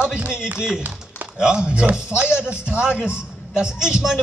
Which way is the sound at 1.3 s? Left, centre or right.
Centre.